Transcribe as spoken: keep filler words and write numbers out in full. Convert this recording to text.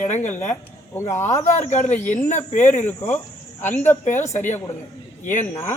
இடங்கள்ல உங்கள் ஆதார் கார்டில் என்ன பேர் இருக்கோ அந்த பேரை சரியாக கொடுங்க. ஏன்னா.